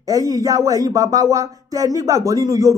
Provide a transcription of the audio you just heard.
Ẹ̀yin ìyá wa, ẹ̀yin bàbá wa tẹ́ nígbàgbọ́ nínú Yorùbá.